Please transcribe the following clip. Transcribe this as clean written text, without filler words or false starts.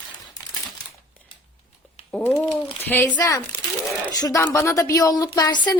Oo teyzem. Şuradan bana da bir yolluk versene.